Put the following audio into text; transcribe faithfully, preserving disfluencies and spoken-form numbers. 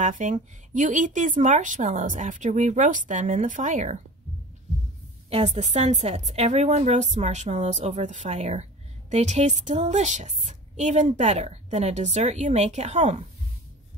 Laughing, you eat these marshmallows after we roast them in the fire. As the sun sets, everyone roasts marshmallows over the fire. They taste delicious, even better than a dessert you make at home.